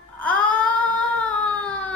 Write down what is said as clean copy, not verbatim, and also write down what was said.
Oh.